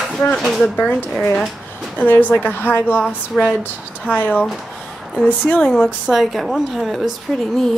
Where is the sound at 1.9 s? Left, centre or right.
Left.